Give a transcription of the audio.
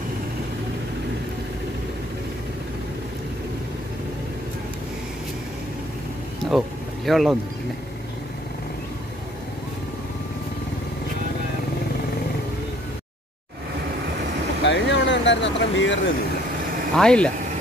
ഓ, വലിയ വെള്ളമൊന്നും പിന്നെ. കഴിഞ്ഞ തവണ ഉണ്ടായിരുന്ന അത്രയും ഭീകരതയൊന്നുമില്ല. ആയില്ല.